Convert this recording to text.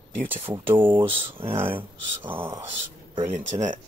Beautiful doors, you know, oh, it's brilliant, isn't it?